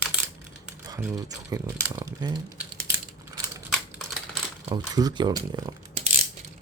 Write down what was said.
반으로 쪼개 놓은 다음에, 아우, 더럽게 어렵네요.